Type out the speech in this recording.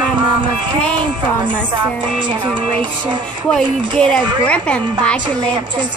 My mama came from a certain generation where you get a grip and bite your lip just.